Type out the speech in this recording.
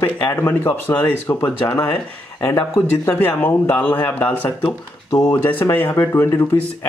पे add money का option आ रहा है, इसके ऊपर जाना है एंड आपको जितना भी अमाउंट डालना है आप डाल सकते हो। तो जैसे मैं यहाँ पे 20 रुपीज़।